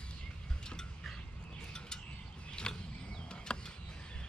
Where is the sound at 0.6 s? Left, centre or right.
Centre.